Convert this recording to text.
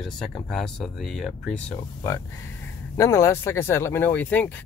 A second pass of the Presoak, but nonetheless, like I said, let me know what you think.